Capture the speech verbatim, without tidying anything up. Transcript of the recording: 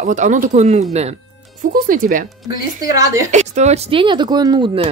Вот оно такое нудное. Вкусно тебе? Глисты рады. Что чтение такое нудное.